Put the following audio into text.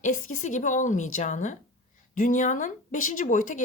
Eskisi gibi olmayacağını, dünyanın 5. boyuta.